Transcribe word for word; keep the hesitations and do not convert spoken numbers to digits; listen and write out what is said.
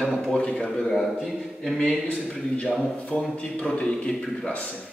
Pochi carboidrati, è meglio se prediligiamo fonti proteiche più grasse.